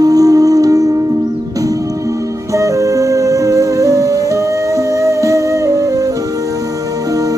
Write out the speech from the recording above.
(no speech)